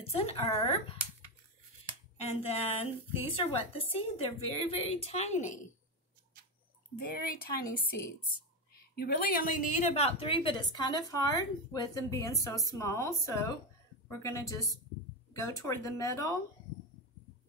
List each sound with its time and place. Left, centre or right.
0.0 s a woman's voice: left
2.1 s a woman's voice: left
7.0 s speech: left
8.7 s a woman's voice: left; by 16.3 s centre